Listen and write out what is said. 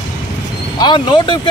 ఆ నోటిఫికేషన్.